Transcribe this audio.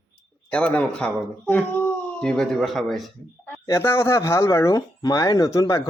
এটা টাইমত খাব পাবি। দুইবাৰ দুইবাৰ খাব আহিছে। এটা কথা ভাল বাৰু, মায়ে নতুন পাকঘৰ।